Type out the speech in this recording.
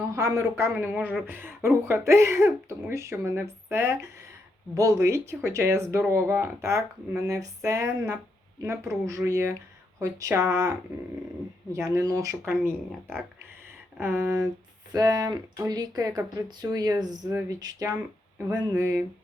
Ногами, руками не можу рухати, тому що мене все болить, хоча я здорова, так? Мене все напружує, хоча я не ношу каміння. Так? Це олійка, яка працює з відчуттям вини.